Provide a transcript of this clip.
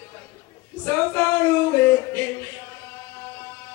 So far away.